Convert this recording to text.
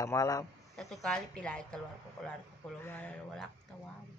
Malam. Satu kali pi lagi keluar ko, keluar ko, keluar walak tawang.